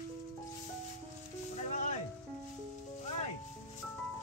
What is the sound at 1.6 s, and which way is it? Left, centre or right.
Music, left.